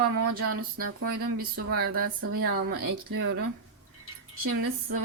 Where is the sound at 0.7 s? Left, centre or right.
Right.